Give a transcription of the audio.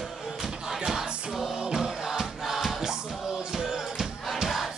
I got soul, but I'm not a soldier. I got